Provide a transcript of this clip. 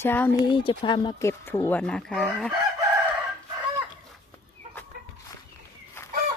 เช้านี้จะพามาเก็บถั่วนะคะ